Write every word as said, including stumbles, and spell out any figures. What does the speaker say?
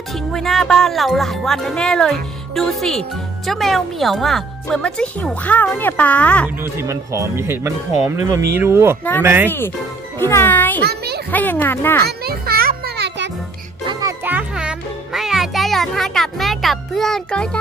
ทิ้งไว้หน้าบ้านเราหลายวันแน่ๆเลย ดูสิ เจ้าแมวเหมียวอ่ะ เหมือนมันจะหิวข้าวแล้วเนี่ยป้า ดูดูสิมันผอมเห็นมันผอมเลยมามีดู น่า เห็นไหม สิ พี่นาย ถ้าอย่างนั้นน่ะ มันไม่ครับมันอาจจะมันอาจจะหามันอาจจะหย่อนหากับแม่กับเพื่อนก็ได้